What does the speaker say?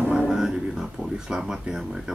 Mana, jadi Napoli selamat ya, mereka.